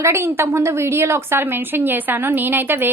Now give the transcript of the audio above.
Already ఇంతకుముందు వీడియోలో ఒకసారి మెన్షన్ చేశాను. నేనైతే.